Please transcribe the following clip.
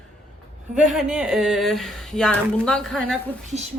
Ve hani yani bundan kaynaklı pişman.